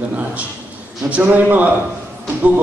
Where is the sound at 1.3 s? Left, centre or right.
Right.